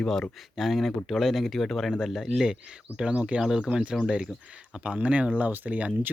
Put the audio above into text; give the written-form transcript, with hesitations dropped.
പാറും. ഞാനിങ്ങനെ കുട്ടികളെ നെഗറ്റീവായിട്ട് പറയണതല്ല, ഇല്ലേ? കുട്ടികളെ നോക്കിയ ആളുകൾക്ക് മനസ്സിലാവുണ്ടായിരിക്കും. അപ്പോൾ അങ്ങനെയുള്ള അവസ്ഥയിൽ ഈ 5